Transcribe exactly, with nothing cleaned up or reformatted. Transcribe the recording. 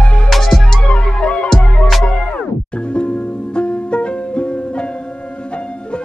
(no speech)